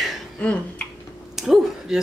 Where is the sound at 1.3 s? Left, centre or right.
Centre.